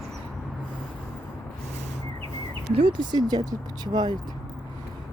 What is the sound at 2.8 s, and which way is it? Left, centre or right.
Speech, right.